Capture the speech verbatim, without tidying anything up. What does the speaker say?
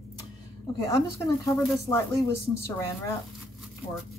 Okay, I'm just gonna cover this lightly with some saran wrap or